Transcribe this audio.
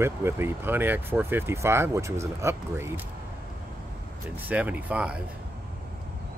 Equipped with the Pontiac 455, which was an upgrade in 75.